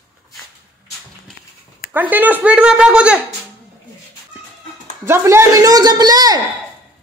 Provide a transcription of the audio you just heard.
Continue speed में back हो जाए। जंप ले मीनू, जंप ले।